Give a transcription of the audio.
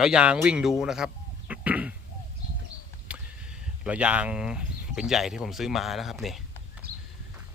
แล้วยางวิ่งดูนะครับ แล้วยางเป็นใหญ่ที่ผมซื้อมานะครับนี่